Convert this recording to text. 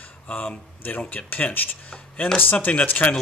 They don't get pinched. And it's something that's kind of